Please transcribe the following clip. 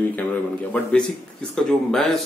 Camera बन गया। But basic इसका जो मैं